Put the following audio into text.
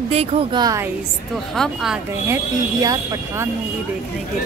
देखो गाइस, तो हम आ गए हैं PVR Pathaan movie देखने के।